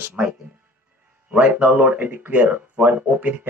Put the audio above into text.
Mighty name. Right now, Lord, I declare for an open